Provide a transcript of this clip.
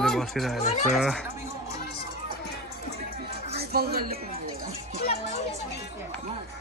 बसिरहेको छ।